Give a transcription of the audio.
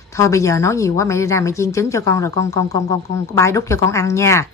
Thôi bây giờ nói nhiều quá, mẹ đi ra mẹ chiên trứng cho con rồi con bay đút cho con ăn nha.